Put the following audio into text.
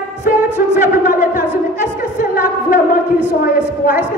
Se etidye pou m ale Etazini. Èske se la vrèman ki son espwa? Èske.